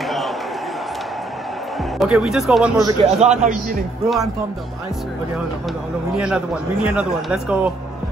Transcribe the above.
Okay, we just got one more wicket. Azad, how are you feeling? Bro, I'm pumped up, I swear. Okay, hold on, hold on, hold on. We need another one. We need another one. Let's go.